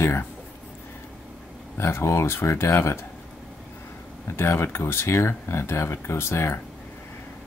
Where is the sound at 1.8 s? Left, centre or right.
Left.